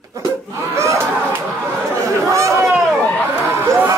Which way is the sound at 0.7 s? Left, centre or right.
Right.